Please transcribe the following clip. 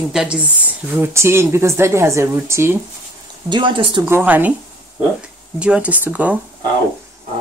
Daddy's routine, because Daddy has a routine. Do you want us to go, honey? Huh? Do you want us to go? Ow.